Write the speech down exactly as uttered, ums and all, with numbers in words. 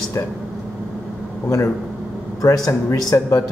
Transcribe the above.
Step. We're gonna press and reset button.